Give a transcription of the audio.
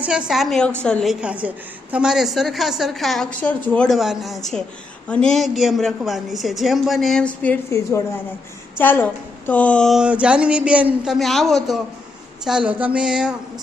છે, સામે અક્ષર લખ્યા છે. તમારે સરખા સરખા અક્ષર જોડવાના છે અને ગેમ રખવાની છે. જેમ બને એમ સ્પીડથી જોડવાના. ચાલો, તો જાહ્નવીબેન, તમે આવો. તો ચાલો, તમે.